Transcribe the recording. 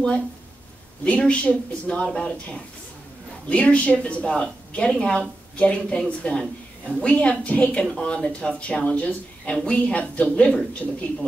What? Leadership is not about a tax. Leadership is about getting out, getting things done. And we have taken on the tough challenges, and we have delivered to the people.